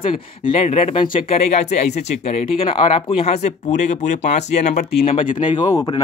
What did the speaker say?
से red pen check करेगा, ऐसे ऐसे चेक करेगा, ठीक है ना। और आपको यहाँ से पूरे के पूरे 5 या नंबर 3 नंबर जितने भी हो ऊपर।